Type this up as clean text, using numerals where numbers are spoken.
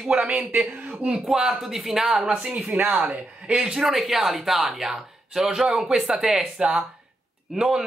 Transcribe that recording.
Sicuramente un quarto di finale, una semifinale. E il girone che ha l'Italia, se lo gioca con questa testa, non